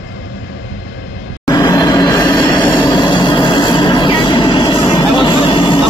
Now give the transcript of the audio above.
That was good.